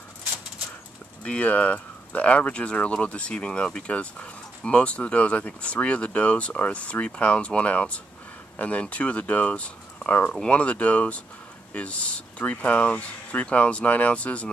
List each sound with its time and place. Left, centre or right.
1.2 s speech: left